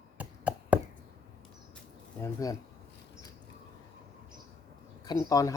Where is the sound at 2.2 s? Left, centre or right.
Centre.